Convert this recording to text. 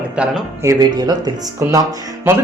ఫలితాలను ఈ వీడియోలో తెలుసుకుందాం.